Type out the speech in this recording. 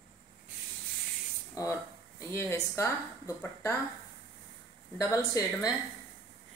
और ये है इसका दुपट्टा डबल शेड में।